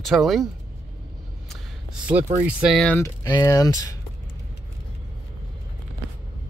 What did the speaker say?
Towing, slippery sand, and